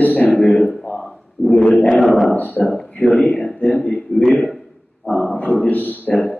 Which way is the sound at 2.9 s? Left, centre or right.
Left.